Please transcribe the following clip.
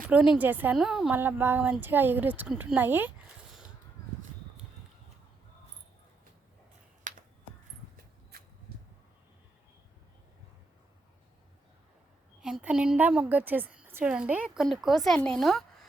Pruning చేశాను, మళ్ళీ బాగా మంచిగా ఎగురించుకుంటున్నాయి. ఎంత నిండా మొగ్గ వచ్చేసిందో చూడండి. కొన్ని కోసాను నేను.